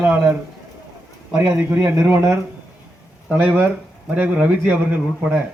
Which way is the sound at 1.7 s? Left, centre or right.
Right.